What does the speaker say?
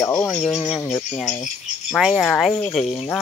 Chỗ như nhược nhà máy ấy thì nó.